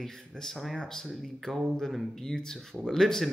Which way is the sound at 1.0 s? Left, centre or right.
Centre.